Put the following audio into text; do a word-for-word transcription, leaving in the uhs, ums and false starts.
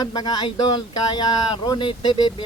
Mga idol, kaya Ronnie T V.